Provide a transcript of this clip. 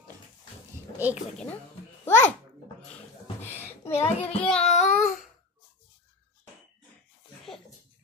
एक सेकेंड ना, मेरा गिर गया।